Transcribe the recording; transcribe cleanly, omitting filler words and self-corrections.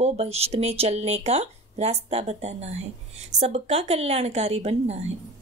बहिश्त में चलने का रास्ता बताना है, सबका कल्याणकारी बनना है।